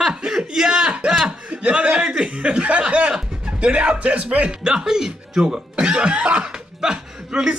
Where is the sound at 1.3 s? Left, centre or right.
Right.